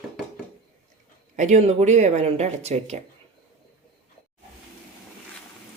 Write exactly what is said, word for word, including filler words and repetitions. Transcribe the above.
അരി ഒന്നുകൂടി വേവാനുണ്ട്, അടച്ചു വയ്ക്കാം.